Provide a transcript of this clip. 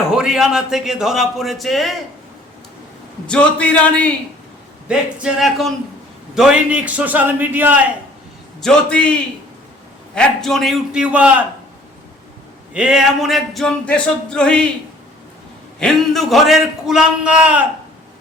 হরিয়ানা থেকে ধরা পড়েছে জ্যোতি রানী। দেখছেন এখন দৈনিক সোশ্যাল মিডিয়ায় জ্যোতি একজন ইউটিউবার, এ এমন একজন দেশদ্রোহী, হিন্দু ঘরের কুলাঙ্গার।